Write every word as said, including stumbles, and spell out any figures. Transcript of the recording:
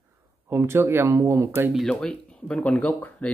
Hôm trước em mua một cây bị lỗi, vẫn còn gốc. Đây.